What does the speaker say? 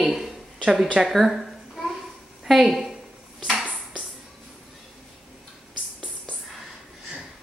Chubby Checker. Hey. Psst, psst, psst. Psst, psst, psst.